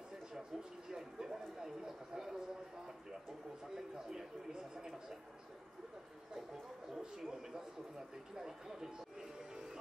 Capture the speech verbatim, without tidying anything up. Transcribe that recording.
選手は公式試合に出られないにもかかわらず、彼女は高校さんねんかんを野球に捧げました。ここ甲子園を目指すことができない彼女にとって。